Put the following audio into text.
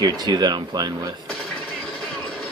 Tier 2 that I'm playing with.